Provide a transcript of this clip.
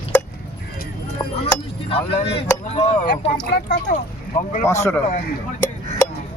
500 টাকা।